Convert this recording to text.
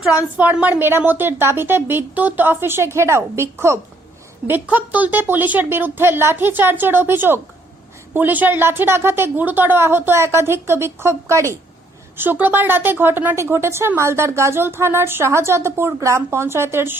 Transformer মেরামতির দাবিতে বিদ্যুৎ অফিসে ঘেরাও, বিক্ষোভ। বিক্ষোভ তুলতে পুলিশের বিরুদ্ধে লাঠিচার্জের অভিযোগ। পুলিশের লাঠির আঘাতে গুরুতর আহত একাধিক বিক্ষোভকারী। শুক্রবার রাতে ঘটনাটি ঘটেছে মালদার গাজল থানার শাহজাদপুর গ্রাম পঞ্চায়েতের।